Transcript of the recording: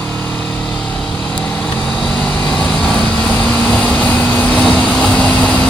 (no speech)